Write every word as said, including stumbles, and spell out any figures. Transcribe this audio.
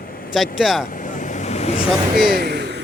চারটা। কি সবকে?